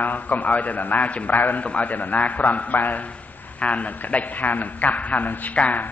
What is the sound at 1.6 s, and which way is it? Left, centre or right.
A man's voice, left.